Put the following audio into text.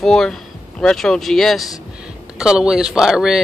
4 Retro GS. The colorway is fire red.